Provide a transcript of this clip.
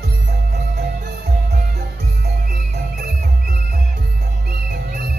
(no speech)